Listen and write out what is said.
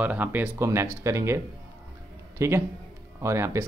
और यहाँ पे इसको हम नेक्स्ट करेंगे, ठीक है। और यहाँ पे।